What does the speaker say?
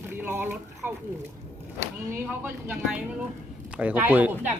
พอดีรอรถเข้าอู่ ทางนี้เขาก็ยังไงไม่รู้ ไอ้เขาคุย ใจผมอยาก